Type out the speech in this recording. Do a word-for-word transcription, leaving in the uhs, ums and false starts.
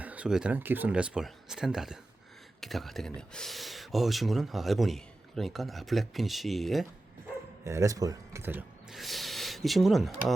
소개해드리는 깁슨 레스폴 스탠다드 기타가 되겠네요. 어, 이 친구는 아, ebony, 그러니까 아, black finish의 예, 레스폴 기타죠. 이 친구는 아,